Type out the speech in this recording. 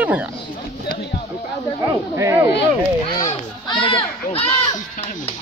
Oh, hey, hey, hey.